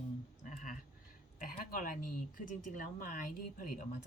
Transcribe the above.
นะคะ แต่ถ้ากรณีคือจริง ๆ แล้วไม้ที่ผลิตออกมา